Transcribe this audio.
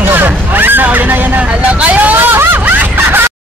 Ayan na, ayan na, ayan na. Hala kayo!